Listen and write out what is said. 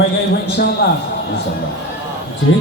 গাইবো ইনশাআল্লাহ। ইনশাআল্লাহ। জি।